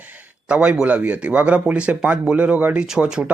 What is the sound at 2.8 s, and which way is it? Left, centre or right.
Speech, centre.